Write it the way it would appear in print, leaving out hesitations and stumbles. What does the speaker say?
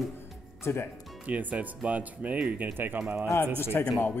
today. You gonna save some lines for me, or are you gonna take all my lines this week Just take them all.